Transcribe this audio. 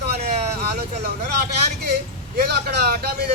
అనే ఆలోచనలో ఉన్నారు. ఆ టయానికి ఏదో అక్కడ అడ్డా మీద.